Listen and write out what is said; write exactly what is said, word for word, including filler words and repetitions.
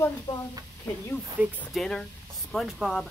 SpongeBob, can you fix dinner? SpongeBob.